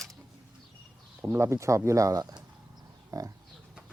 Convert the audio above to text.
ผมรับผิดชอบอยู่แล้วล่ะ